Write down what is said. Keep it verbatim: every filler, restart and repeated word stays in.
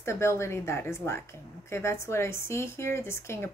Stability that is lacking. Okay, that's what I see here. This King of